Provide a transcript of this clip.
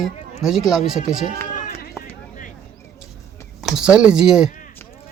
નજીક લાવી શકે છે. તો શૈલેષજીએ.